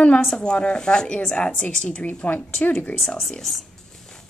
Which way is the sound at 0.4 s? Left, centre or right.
Centre.